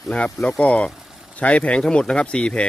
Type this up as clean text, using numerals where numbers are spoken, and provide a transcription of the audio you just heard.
นะครับ แล้วก็ใช้แผงทั้งหมดนะครับ4แผง